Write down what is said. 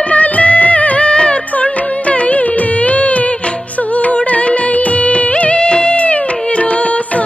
மலர் கொண்டையிலே சூடலையே.